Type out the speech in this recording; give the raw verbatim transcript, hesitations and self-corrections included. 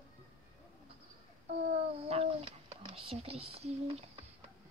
Так вот наносим красивенько.